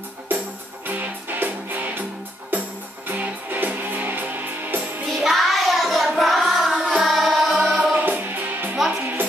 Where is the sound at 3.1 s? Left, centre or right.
Right.